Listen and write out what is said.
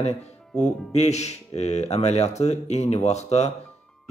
Yəni bu 5 əməliyyatı eyni vaxtda.